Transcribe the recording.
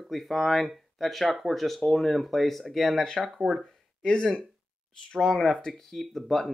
Perfectly fine. That shock cord's just holding it in place. Again, that shock cord isn't strong enough to keep the button.